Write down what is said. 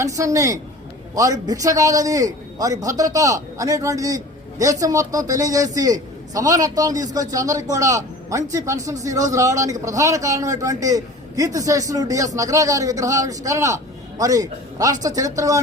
పెన్షన్ని వారి భిక్ష కాదది, వారి భద్రత అనేటువంటిది దేశం మొత్తం తెలియజేసి సమానత్వాన్ని తీసుకొచ్చి అందరికి కూడా మంచి పెన్షన్స్ ఈ రోజు రావడానికి ప్రధాన కారణమైనటువంటి కీర్తిశేషులు డిఎస్ నగరా గారి విగ్రహావిష్కరణ మరి రాష్ట్ర చరిత్రలో.